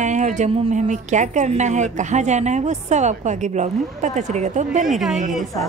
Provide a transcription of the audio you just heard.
आए हैं और जम्मू में हमें क्या करना है, कहाँ जाना है, वो सब आपको आगे ब्लॉग में पता चलेगा, तो बने रहिए मेरे साथ।